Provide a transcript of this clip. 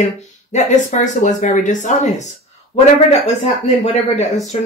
That this person was very dishonest. Whatever that was happening, whatever that was.